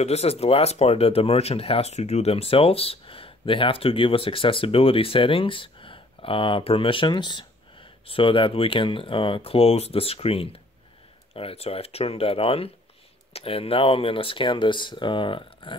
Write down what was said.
So this is the last part that the merchant has to do themselves. They have to give us accessibility settings, permissions, so that we can close the screen. All right, so I've turned that on, and now I'm going to scan this.